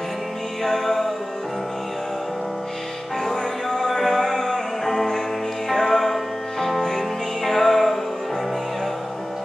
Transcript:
Let me out, let me out. You and your own, let me out, let me out, let me out.